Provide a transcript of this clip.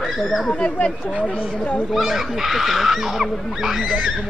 And I went to Bristol.